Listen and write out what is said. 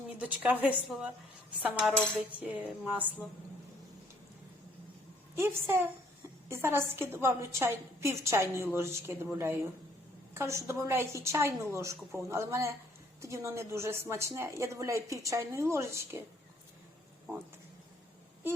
Мені дочка вислала, сама робить масло. І все. І зараз добавлю чай, пів чайної ложечки додаю. Кажу, що додають і чайну ложку повну, але в мене тоді воно не дуже смачне. Я додаю пів чайної ложечки. От. І